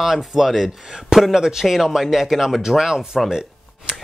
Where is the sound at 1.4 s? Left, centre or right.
Centre.